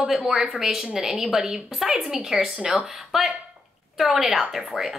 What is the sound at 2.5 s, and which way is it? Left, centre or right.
Speech, right.